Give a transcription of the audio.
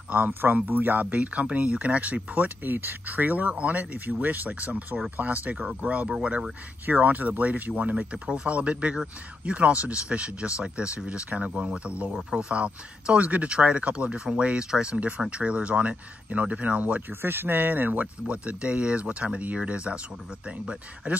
From Booyah Bait Company. You can actually put a trailer on it if you wish, like some sort of plastic or grub or whatever here onto the blade if you want to make the profile a bit bigger. You can also just fish it just like this if you're just kind of going with a lower profile. It's always good to try it a couple of different ways, try some different trailers on it, you know, depending on what you're fishing in and what the day is, what time of the year it is, that sort of a thing. But I just